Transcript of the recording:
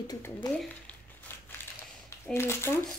Tout tombé. Et une pince.